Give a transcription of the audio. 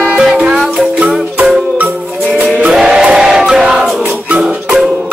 Galo cantou. Galo cantou.